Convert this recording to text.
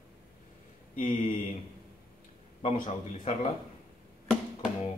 Y vamos a utilizarla como